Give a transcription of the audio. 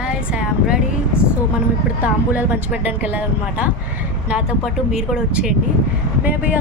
Guys, I am ready. So మనం ఇప్పుడు తాంబూలాలు పంచిపెట్టడానికి వెళ్ళాలన్నమాట. నాతో పాటు మీరు కూడా వచ్చేయండి. మేబీ.